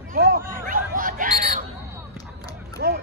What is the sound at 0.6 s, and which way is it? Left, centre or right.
Snicker, right.